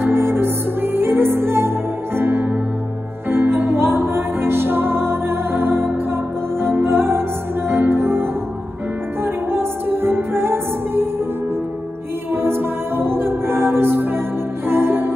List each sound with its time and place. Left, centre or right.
0.0 s music: right
12.4 s music: right